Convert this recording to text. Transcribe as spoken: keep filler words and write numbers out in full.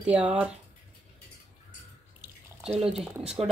तैयार। चलो जी, इसको।